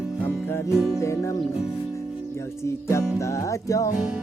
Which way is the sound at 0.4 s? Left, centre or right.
Left.